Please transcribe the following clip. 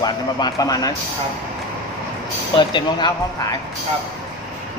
วันประมาณนั้น ครับ เปิด7 โมงเช้าพร้อมขาย ครับ